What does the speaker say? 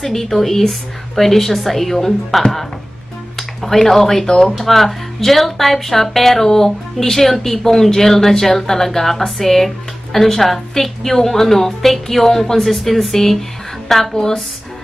Dito is, pwede siya sa iyong paa. Okay na okay to. Tsaka, gel type siya, pero hindi siya yung tipong gel na gel talaga kasi, ano siya, thick yung consistency. Tapos,